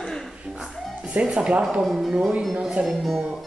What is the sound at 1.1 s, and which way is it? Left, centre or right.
Speech, right.